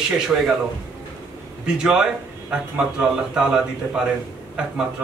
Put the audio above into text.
শেষ হয়ে গেল। বিজয় একমাত্র আল্লাহ তাআলা দিতে পারেন, একমাত্র।